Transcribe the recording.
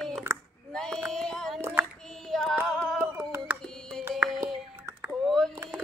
नए अन्न की आहुति दे। होली।